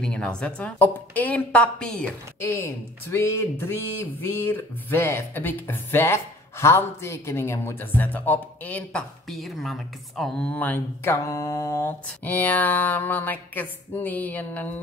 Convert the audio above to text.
Al zetten. Op één papier. 1, 2, 3, 4, 5. Heb ik 5 handtekeningen moeten zetten op één papier, mannetjes. Oh my god. Ja, mannetjes, nee, nee.